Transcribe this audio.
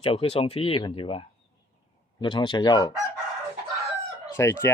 เจ้าคือส่งฟรีเพิ่นสิว่า รถหัวไชเย้า ใส่แก๊ส